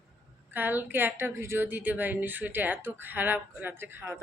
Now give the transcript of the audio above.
কালকে একটা ভিডিও দিতে পারিনি, সেটা এত খারাপ, রাত্রে খাওয়া।